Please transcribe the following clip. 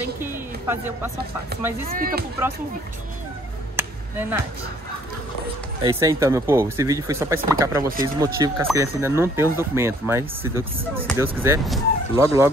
Tem que fazer o passo a passo. Mas isso fica pro próximo vídeo. Né, Nath? É isso aí então, meu povo. Esse vídeo foi só pra explicar pra vocês o motivo que as crianças ainda não têm os documentos. Mas se Deus quiser, logo logo.